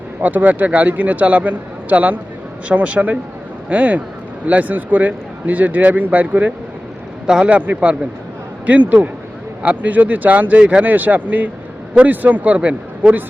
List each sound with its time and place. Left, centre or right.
0.2 s speech: right
7.3 s speech: centre
10.9 s speech: right